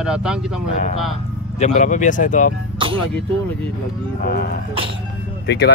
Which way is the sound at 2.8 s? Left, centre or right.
Centre.